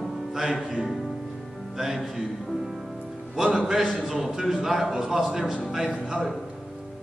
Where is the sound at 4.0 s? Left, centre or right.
Centre.